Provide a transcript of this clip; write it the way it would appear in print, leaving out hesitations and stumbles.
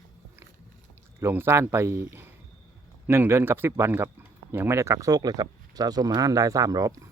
ลงซ่านไป1 เดือนกับ10 วันครับ ยังไม่ได้กักโซกเลยครับสะสมอาหารได้3 รอบ